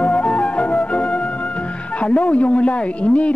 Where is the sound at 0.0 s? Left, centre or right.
Left.